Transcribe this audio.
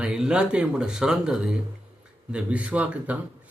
எல்லாத்தையும் விட சிறந்தது இந்த மிஸ்வாக்கு தான்.